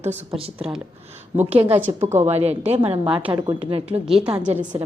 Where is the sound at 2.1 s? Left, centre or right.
Right.